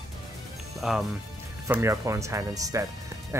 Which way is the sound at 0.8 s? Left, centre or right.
Centre.